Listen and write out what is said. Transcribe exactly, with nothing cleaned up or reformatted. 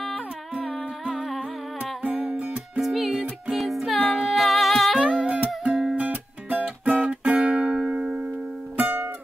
This music is my life.